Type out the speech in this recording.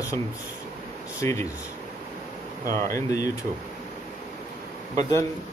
Series in the YouTube. But then